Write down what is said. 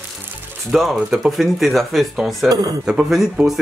Tu dors, là, t'as pas fini tes affaires sur ton cell. T'as pas fini de poster.